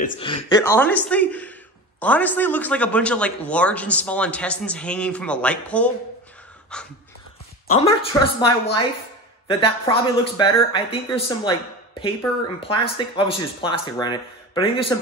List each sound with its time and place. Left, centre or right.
0.0 s a man's voice: centre
7.6 s speech: centre